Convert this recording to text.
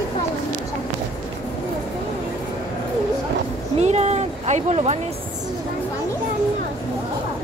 Mira, hay bolovanes.